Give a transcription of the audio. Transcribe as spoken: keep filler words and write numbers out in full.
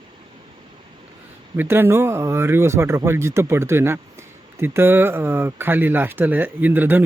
मित्रांनो, reverse waterfall जिथं पडतोय ना, तिथं अ, खाली लास्टला इंद्रधनुष्य.